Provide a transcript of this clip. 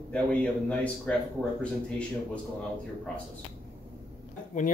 That way you have a nice graphical representation of what's going on with your process. When